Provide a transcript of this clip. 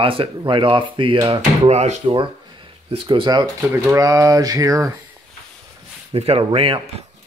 Closet right off the garage door. This goes out to the garage here. They've got a ramp.